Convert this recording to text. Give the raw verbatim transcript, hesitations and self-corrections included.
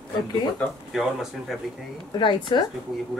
Okay. Dupatta pure muslin fabric है ये। Right sir. इस पे ये पूरा।